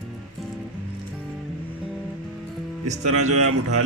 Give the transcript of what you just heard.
इस तरह जो है आप उठा।